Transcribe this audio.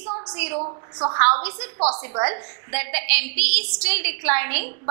Not zero. So how is it possible that the MP is still declining?